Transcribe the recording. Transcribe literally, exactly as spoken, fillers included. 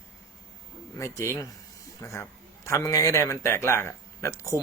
ไม่จริง นะครับทำยังไงก็ได้มันแตกรากอะแล้วคุม